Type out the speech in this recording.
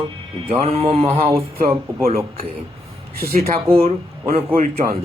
জন্ম মহা উৎসব উপলক্ষে। শ্রী শ্রী ঠাকুর অনুকূলচন্দ্র।